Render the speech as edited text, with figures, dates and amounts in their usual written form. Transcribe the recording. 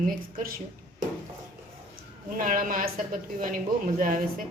Mix કરશું. ઉનાળામાં આ શરબત પીવાની બહુ મજા આવે છે.